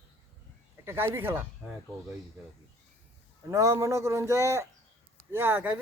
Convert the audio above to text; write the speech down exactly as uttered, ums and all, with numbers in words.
একটা গাইবি খেলা। হ্যাঁ, কও গাইবি খেলা কি? ন মনে করুন যে ইয়া গাইবি।